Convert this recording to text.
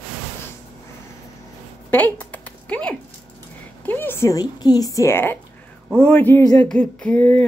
Babe, come here. Come here, silly. Can you sit? Oh, there's a good girl.